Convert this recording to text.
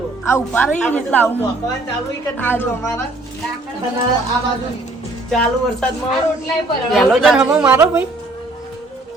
આ ઉભા રહી ને એટલે આવું. પકવાન ચાલુ કરી દીધું અમારા. અને આ બાજુ ચાલુ વરસાદમાં હેલોજન હમો મારો ભાઈ.